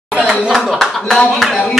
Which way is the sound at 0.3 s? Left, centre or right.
Centre.